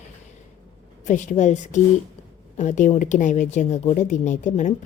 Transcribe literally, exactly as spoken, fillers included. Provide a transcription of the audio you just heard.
ఫెస్టివల్స్కి, దేవుడికి నైవేద్యంగా కూడా దీన్ని అయితే మనం.